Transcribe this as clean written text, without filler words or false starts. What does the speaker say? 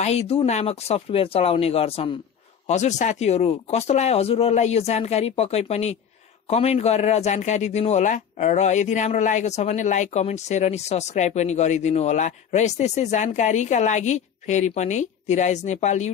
बाइदु नामक सफ्टवेयर चलाउने गर्छन्। हजुर साथीहरू, कस्तो लाग्यो हजुरहरूलाई यो जानकारी? पक्कै पनि कमेन्ट गरेर जानकारी दिनुहोला र यदि राम्रो लागेको छ भने like, comment, share अनि सब्सक्राइब पनि गरिदिनु होला। र यस्तै यस्तै जानकारीका लागि फेरि पनि तिराइज नेपाल।